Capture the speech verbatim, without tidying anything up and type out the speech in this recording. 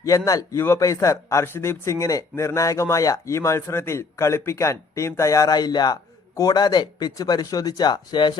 എന്നാൽ യുവ പേസർ അർഷ്ദീപ് സിംഗിനെ നിർണായകമായ ഈ മത്സരത്തിൽ കളിപ്പിക്കാൻ ടീം തയ്യാറായില്ല. കൂടാതെ പിച്ച് പരിശോധിച്ച ശേഷം.